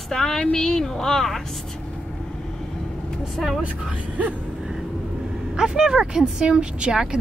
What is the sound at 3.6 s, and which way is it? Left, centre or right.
Speech, right.